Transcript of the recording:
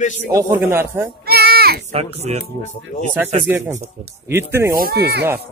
Oxirgi narxi 8ga yaqin bo'lsa. 8ga yaqin. 7600 narx.